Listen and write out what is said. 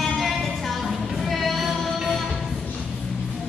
The tall I grew.